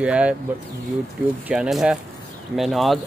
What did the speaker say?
जो है YouTube channel है मेहनाज।